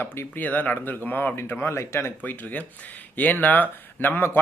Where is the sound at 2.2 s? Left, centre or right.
Left.